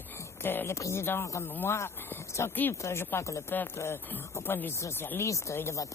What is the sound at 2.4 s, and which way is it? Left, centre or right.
Speech, left.